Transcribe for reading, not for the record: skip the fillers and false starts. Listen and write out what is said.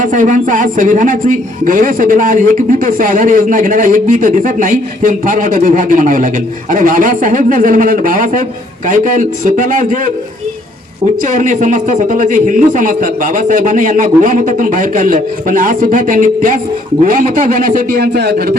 बाबासाहेबांचा आज संविधानाची गौरव सभेला आज एक बी तो स्वाधार योजना घेणारा एक बी इथं दिसत नाही, हे फार मोठं दुर्भाग्य म्हणावं लागेल. अरे, बाबासाहेब जर जन्माला, बाबासाहेब काय काय स्वतःला जे उच्चवर्णीय समजतात, स्वतःला जे हिंदू समजतात, बाबासाहेबांनी यांना गोवामुतातून बाहेर काढलं, पण आज सुद्धा त्यांनी त्याच गोवामुतात जाण्यासाठी यांचा धडधड.